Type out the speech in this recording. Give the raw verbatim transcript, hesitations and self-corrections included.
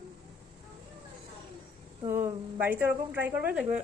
তো বাড়িতে ওরকম ট্রাই করবে, দেখবে।